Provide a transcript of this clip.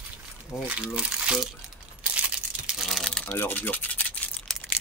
Enveloppe. Ah, à l'heure dure.